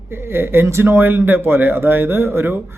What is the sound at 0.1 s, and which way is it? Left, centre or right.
Speech, right.